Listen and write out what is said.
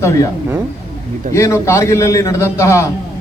ಕರ್ತವ್ಯ ಏನು ಕಾರ್ಗಿಲ್ನಲ್ಲಿ ನಡೆದಂತಹ.